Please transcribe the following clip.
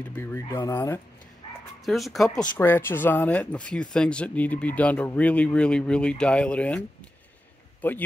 To be redone on it. There's a couple scratches on it and a few things that need to be done to really, really, really dial it in. But you